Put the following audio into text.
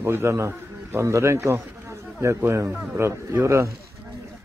Богдана Бондаренко. Дякуємо, брат Юра.